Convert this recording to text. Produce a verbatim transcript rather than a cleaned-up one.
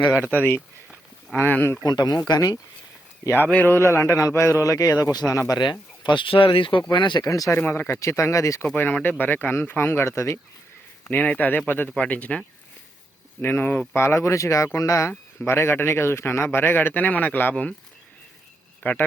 కడుతుంది అని అనుకుంటాము. కానీ యాభై రోజులలో అంటే నలభై ఐదు రోజులకే ఎదకొస్తుంది అన్న బర్రె. ఫస్ట్ సారి తీసుకోకపోయినా సెకండ్ సారి మాత్రం ఖచ్చితంగా తీసుకోకపోయినామంటే బర్రె కన్ఫామ్ కడుతుంది. నేనైతే అదే పద్ధతి పాటించిన. నేను పాల గురించి కాకుండా బర్రె కట్టనీకే చూసినా. బర్రె కడితేనే మనకు లాభం. కట్ట.